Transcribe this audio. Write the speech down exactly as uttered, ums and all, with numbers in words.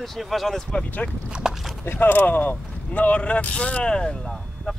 Ważony spławiczek. O, no rewela.